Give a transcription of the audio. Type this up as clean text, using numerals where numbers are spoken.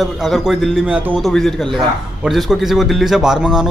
अगर कोई दिल्ली में है तो वो तो विजिट कर लेगा, और जिसको किसी को दिल्ली से बाहर मंगाना।